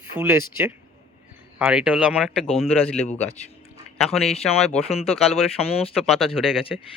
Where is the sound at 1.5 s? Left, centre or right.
Centre.